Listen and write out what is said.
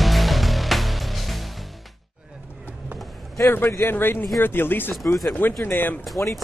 Hey everybody, Dan Radin here at the Alesis booth at Winter NAMM 2010.